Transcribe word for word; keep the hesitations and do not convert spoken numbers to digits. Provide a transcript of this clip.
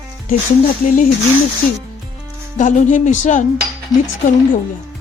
ठेचून घातलेली हिरवी मिरची घालून हे मिश्रण मिक्स करून घेऊया.